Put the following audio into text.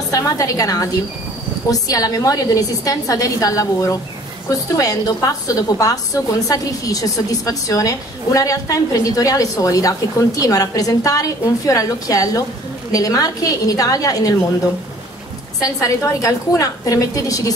Nostra amata Recanati, ossia la memoria di un'esistenza dedita al lavoro, costruendo passo dopo passo, con sacrificio e soddisfazione, una realtà imprenditoriale solida che continua a rappresentare un fiore all'occhiello nelle Marche, in Italia e nel mondo. Senza retorica alcuna, permetteteci di